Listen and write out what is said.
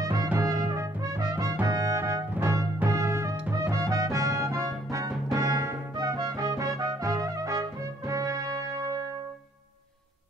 (no speech)